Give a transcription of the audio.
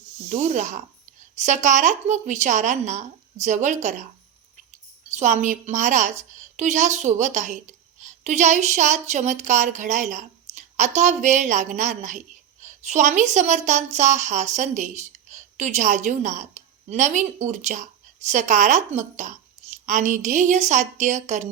दूर राहा. सकारात्मक विचारांना जवळ करा. स्वामी महाराज तुझ्या सोबत आहेत. तुझ्या आयुष्यात चमत्कार घडायला आता वेळ लागणार नाही. स्वामी समर्थांचा हा संदेश तुझ्या जीवनात नवीन ऊर्जा, सकारात्मकता आणि ध्येय साध्य करण्याची.